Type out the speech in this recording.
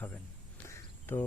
খাবেন। তো।